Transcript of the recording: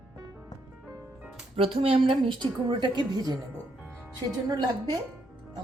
প্রথমে আমরা মিষ্টি কুমড়োটাকে ভেজে নেব। সেজন্য লাগবে।